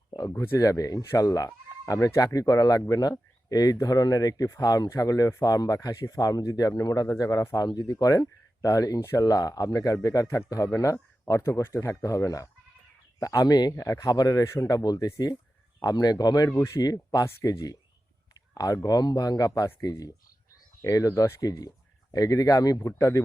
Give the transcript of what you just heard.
ঘুচে যাবে ইনশাল্লাহ। আপনার চাকরি করা লাগবে না। এই ধরনের একটি ফার্ম, ছাগলের ফার্ম বা খাসি ফার্ম যদি আপনি মোটা তাজা করা ফার্ম যদি করেন, তাহলে ইনশাল্লাহ আপনাকে আর বেকার থাকতে হবে না, অর্থকষ্টে থাকতে হবে না। তা আমি খাবারের রেশনটা বলতেছি। আপনি গমের ভুসি 5 কেজি আর গম ভাঙ্গা 5 কেজি, এই হলো 10 কেজি। এদিকে আমি ভুট্টা দিব।